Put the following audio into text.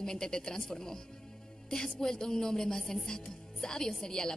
Te transformó. Te has vuelto un hombre más sensato. Sabio sería la